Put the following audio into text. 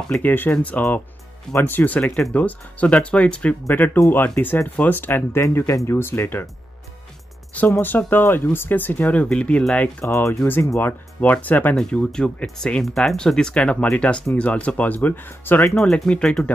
Applications once you selected those. So that's why it's better to decide first and then you can use later. So most of the use case scenario will be like using WhatsApp and the YouTube at same time. So this kind of multitasking is also possible. So right now let me try to